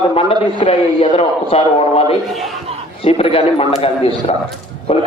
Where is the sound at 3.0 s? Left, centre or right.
Left.